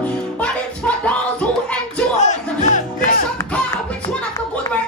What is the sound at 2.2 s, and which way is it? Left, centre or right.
Music, left.